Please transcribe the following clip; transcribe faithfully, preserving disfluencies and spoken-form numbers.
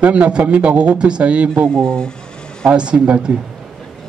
Même na famille bakokopesa ye mbongo, asimba te.